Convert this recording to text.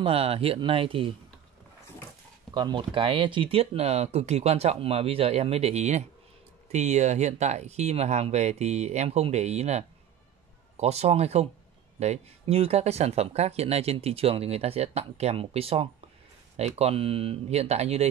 Mà hiện nay thì còn một cái chi tiết cực kỳ quan trọng mà bây giờ em mới để ý này. Thì hiện tại khi mà hàng về thì em không để ý là có son hay không. Đấy, như các cái sản phẩm khác hiện nay trên thị trường thì người ta sẽ tặng kèm một cái son. Đấy, còn hiện tại như đây.